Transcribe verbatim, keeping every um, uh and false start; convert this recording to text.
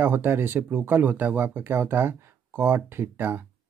होता है, रेसिप्रोकल होता है, वो आपका क्या होता है, कॉट थीटा।